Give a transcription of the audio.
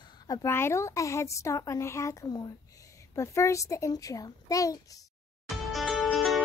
A bridle, a headstall, and a hackamore. But first, the intro. Thanks.